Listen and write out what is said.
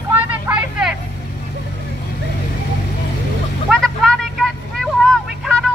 Climate crisis. When the planet gets too hot, we cannot.